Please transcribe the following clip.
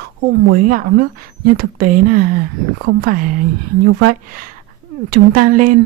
hũ muối gạo nước, nhưng thực tế là không phải như vậy. Chúng ta nên.